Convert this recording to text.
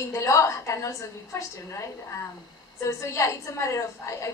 The law can also be questioned, right? So yeah, it's a matter of, I